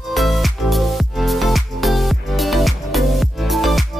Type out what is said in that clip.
(no speech)